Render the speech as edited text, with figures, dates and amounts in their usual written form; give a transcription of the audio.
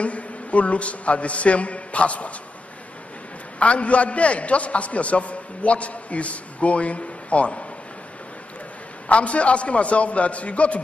Who looks at the same passport. And you are there just asking yourself, what is going on? I'm still asking myself that you go to